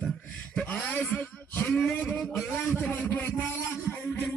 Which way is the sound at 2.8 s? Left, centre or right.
Left.